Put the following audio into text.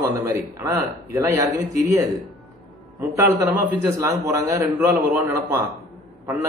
அந்த மாதிரி. ஆனால் இதெல்லாம் யாருக்குமே தெரியாது. முட்டாள்தனமாக ஃபியூச்சர்ஸ் லாங் போகிறாங்க, 2 ரூபாவில் வருவான்னு நினைப்பான். பண்ண.